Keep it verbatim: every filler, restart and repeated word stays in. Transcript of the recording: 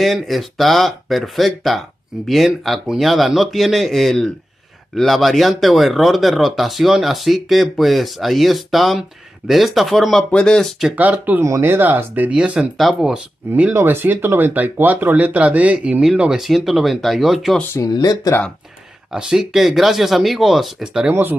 Está perfecta, bien acuñada, no tiene el, la variante o error de rotación, así que pues ahí está. De esta forma puedes checar tus monedas de diez centavos, mil novecientos noventa y cuatro letra D y mil novecientos noventa y ocho sin letra. Así que gracias amigos, estaremos